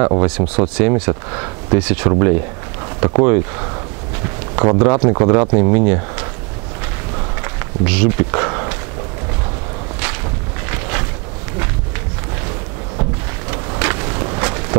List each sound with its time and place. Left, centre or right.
0.0 s speech: centre
7.4 s walk: centre
10.7 s boat: centre
13.5 s vehicle: centre